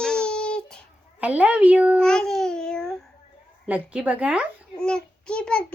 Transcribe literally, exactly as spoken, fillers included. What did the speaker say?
I love you. नक्की बघा. नक्की बघ.